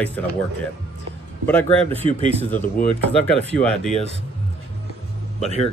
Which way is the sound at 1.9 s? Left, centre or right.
Right.